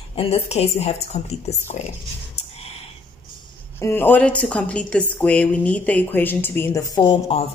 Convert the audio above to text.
In this case, we have to complete the square. In order to complete the square, we need the equation to be in the form of